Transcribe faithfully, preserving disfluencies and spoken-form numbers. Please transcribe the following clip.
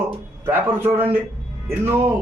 Paper చూడండి, ఎన్నో.